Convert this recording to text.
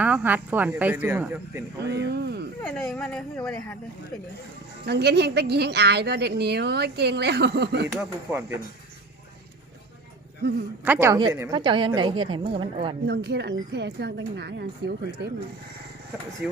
เอาหัดฟ้อนไปซุมื้อ เป็นเขาเอง ไม่เลยมาเลยคือว่าได้หัดเลยเป็นเอง น้องเกนเฮงตะกี้เฮงอายตัวเด็กนี้โอ้ยเก่งแล้ว ดีตัวผู้ฟ้อนเป็น เขาเจ้าเฮ็ดเขาเจ้าเฮ็ดจั่งใดเฮ็ดให้มือมันอ่อน น้องเกนอันแพ้เครื่องแต่งหน้าอันสิวขึ้นเต็มเลย สิว